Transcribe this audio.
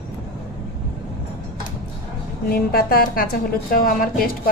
নিম পাতা আর কাঁচা হলুদটাও আমার পেস্ট।